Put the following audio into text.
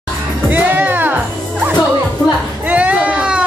Yeah. So damn fly. Yeah.